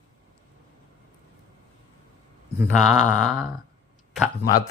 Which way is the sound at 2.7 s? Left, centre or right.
Centre.